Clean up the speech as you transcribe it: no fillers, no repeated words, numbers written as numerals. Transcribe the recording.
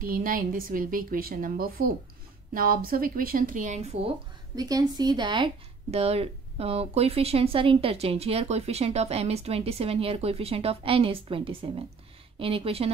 T9. This will be equation number 4. Now observe equation 3 and 4. We can see that the coefficients are interchanged. Here coefficient of m is 27, here coefficient of n is 27. In equation